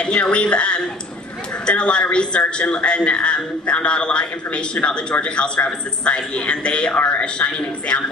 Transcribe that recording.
You know, we've done a lot of research and found out a lot of information about the Georgia House Rabbit Society, and they are a shining example.